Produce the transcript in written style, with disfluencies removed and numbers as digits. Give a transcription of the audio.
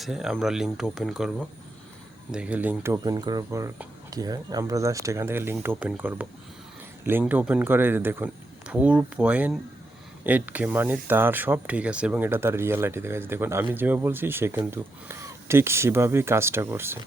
আমরা লিঙ্কটা ওপেন করব। দেখে লিঙ্কটা ওপেন করার পর কী হয়, আমরা জাস্ট এখান থেকে লিঙ্কটা ওপেন করব। লিঙ্কটা ওপেন করে দেখুন 4.8K, মানে তার সব ঠিক আছে এবং এটা তার রিয়েল আইডি দেখা যাচ্ছে। দেখুন আমি যেভাবে বলছি সে কিন্তু ঠিক সেভাবেই কাজটা করছে।